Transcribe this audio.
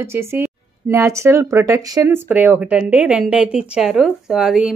వచ్చేసి natural protection spray ఒకటండి, రెండు అయితే ఇచ్చారు. సో అది.